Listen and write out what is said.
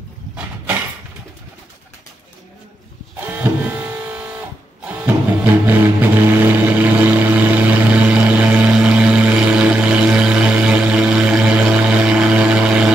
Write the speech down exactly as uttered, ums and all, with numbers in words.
(no speech)